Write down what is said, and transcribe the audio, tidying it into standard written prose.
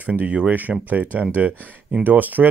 Between the Eurasian plate and the Indo-Australian.